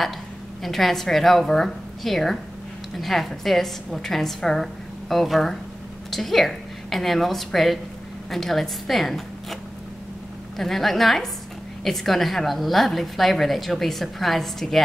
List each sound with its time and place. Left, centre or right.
0.6 s a woman's voice: centre
10.6 s a woman's voice: centre